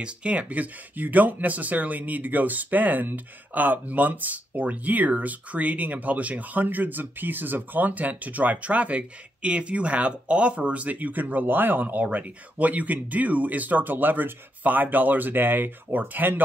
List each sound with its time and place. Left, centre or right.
0.0 s speech: right